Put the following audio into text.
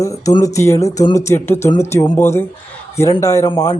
97, 98, 99, 2000 ஆண்டு.